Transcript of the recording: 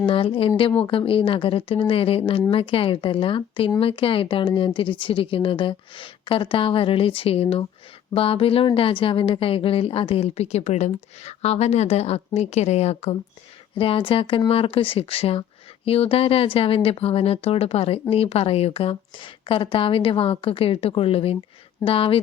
എന്നാൽ എന്റെ മുഖം ഈ നഗരത്തിനു നേരെ നന്മയ്ക്കായിട്ടല്ല, തിന്മയ്ക്കായിട്ടാണ് ഞാൻ തിരിച്ചിരിക്കുന്നത്. കർത്താവ് അരുളിച്ചെയ്യുന്നു, ബാബിലോൺ രാജാവിന്റെ കൈകളിൽ അത് ഏൽപ്പിക്കപ്പെടും. അവൻ അത് അഗ്നിക്കിരയാക്കും. രാജാക്കന്മാർക്കു ശിക്ഷ. യൂദാ രാജാവിന്റെ ഭവനത്തോട് നീ പറയുക, കർത്താവിന്റെ വാക്കു കേട്ടുകൊള്ളുവിൻ. ദാവീദ്.